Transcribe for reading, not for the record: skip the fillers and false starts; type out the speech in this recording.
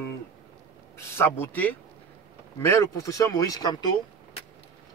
saboter, mais le professeur Maurice Kamto